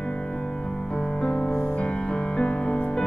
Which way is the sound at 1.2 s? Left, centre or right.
Centre.